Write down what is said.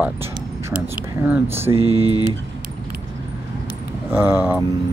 Transparency.